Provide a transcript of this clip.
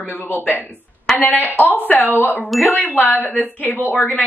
Removable bins. And then I also really love this cable organizer.